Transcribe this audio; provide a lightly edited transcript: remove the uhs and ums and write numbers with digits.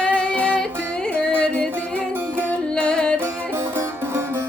Yetirdin gülleri.